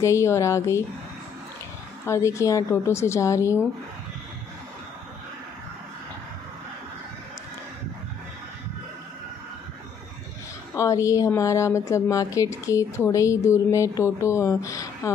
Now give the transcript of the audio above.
गई और आ गई। और देखिए यहाँ टोटो से जा रही हूँ। और ये हमारा मतलब मार्केट के थोड़े ही दूर में टोटो।